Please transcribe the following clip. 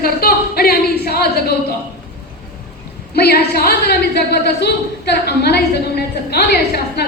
करतो आणि आम्ही शाळा जगवतो. मग या शाळा जर आम्ही जगवत असू तर आम्हालाही जगवण्याचं काम या शासनाचं.